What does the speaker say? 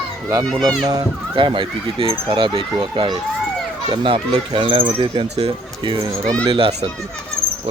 लहान मुलांना काय माहिती की ते खराब आहे किंवा काय आहे. त्यांना आपलं खेळण्यामध्ये त्यांचं हे रमलेलं असतात ते.